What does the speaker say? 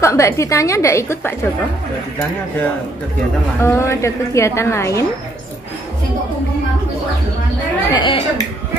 Kok Mbak ditanya ndak ikut, Pak Joko? Mbak Ditanya ada kegiatan lain. Oh, ada kegiatan lain.